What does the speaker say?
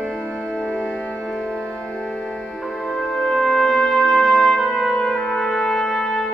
(no speech)